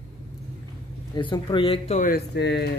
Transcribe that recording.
Es un proyecto.